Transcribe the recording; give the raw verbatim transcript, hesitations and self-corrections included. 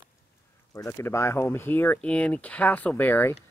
We're looking to buy a home here in Casselberry.